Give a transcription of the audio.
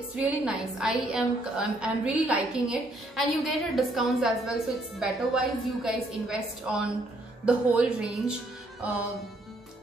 It's really nice. I'm really liking it, and you get a discounts as well, so it's better wise you guys invest on the whole range.